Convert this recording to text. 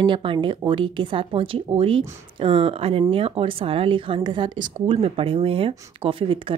अनन्या पांडे ओरी के साथ पहुंची। ओरी अनन्या और सारा अली खान के साथ स्कूल में पढ़े हुए हैं। Coffee with.